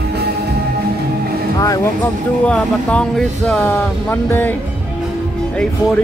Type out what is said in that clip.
Hi, welcome to Patong. It's Monday, 8:40.